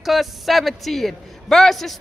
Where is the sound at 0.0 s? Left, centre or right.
Centre.